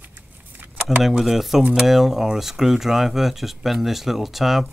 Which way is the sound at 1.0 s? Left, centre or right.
Centre.